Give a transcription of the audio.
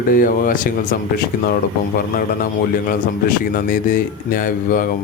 അവകാശങ്ങൾ സംരക്ഷിക്കുന്നതോടൊപ്പം ഭരണഘടനാ മൂല്യങ്ങളും സംരക്ഷിക്കുന്ന നീതിന്യായ വിഭാഗം.